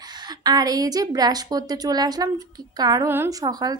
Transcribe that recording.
আর এই যে ব্রাশ করতে চলে আসলাম, কারণ সকাল।